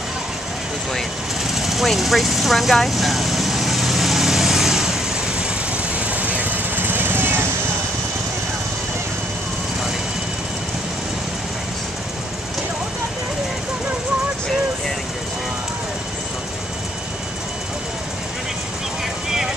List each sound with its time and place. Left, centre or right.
1.5 s vehicle: centre
5.9 s vehicle: right